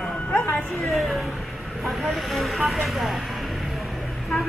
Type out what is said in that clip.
这还是巧克力咖啡的。咖。